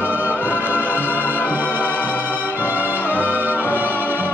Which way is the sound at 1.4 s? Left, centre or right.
Left.